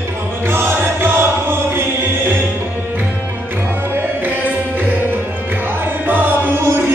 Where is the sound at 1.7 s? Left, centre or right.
Right.